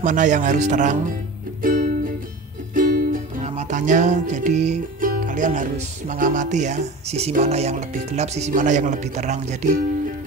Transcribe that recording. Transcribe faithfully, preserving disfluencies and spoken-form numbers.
Mana yang harus terang. Pengamatannya, jadi kalian harus mengamati ya, sisi mana yang lebih gelap, sisi mana yang lebih terang. Jadi.